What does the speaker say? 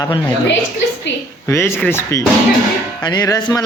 पण माहिती. Veg crispy. Veg crispy आणि रसमलाई.